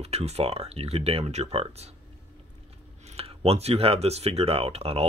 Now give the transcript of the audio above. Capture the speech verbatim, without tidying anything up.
Too far. You could damage your parts. Once you have this figured out on all